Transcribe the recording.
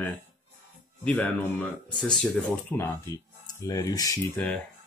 Di Venom, se siete fortunati, le riuscite.